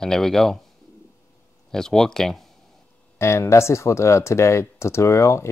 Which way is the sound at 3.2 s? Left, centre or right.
Left.